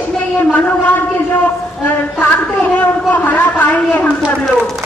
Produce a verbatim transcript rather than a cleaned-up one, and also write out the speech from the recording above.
में ये मनुवाद के जो ताकतें हैं उनको हरा पाएंगे हम सब लोग।